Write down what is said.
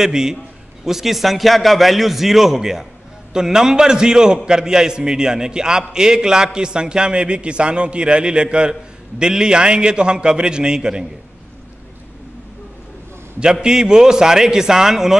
भी उसकी संख्या का वैल्यू जीरो हो गया। तो नंबर जीरो कर दिया इस मीडिया ने कि आप 1 लाख की संख्या में भी किसानों की रैली लेकर दिल्ली आएंगे तो हम कवरेज नहीं करेंगे, जबकि वो सारे किसान उन्होंने।